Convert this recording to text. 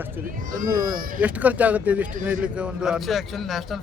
ಒಂದು ಎಷ್ಟು ಖರ್ಚಾಗುತ್ತೆ ಇದಿಷ್ಟು ನೇಯ್ಲಿಕ್ಕೆ ಒಂದು? ಖರ್ಚು ಆ್ಯಕ್ಚುಲಿ ನ್ಯಾಷನಲ್.